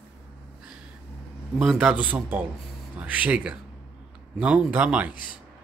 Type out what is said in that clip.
Mandado São Paulo. Chega. Não dá mais.